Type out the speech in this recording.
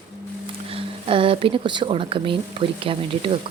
പിന്നെ കുറച്ച് ഉണക്കമീൻ പൊരിക്കാൻ വേണ്ടിയിട്ട് വെക്കും.